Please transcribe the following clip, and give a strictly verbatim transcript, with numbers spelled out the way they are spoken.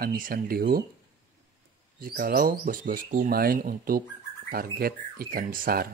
Amisan Deho jikalau bos-bosku main untuk target ikan besar.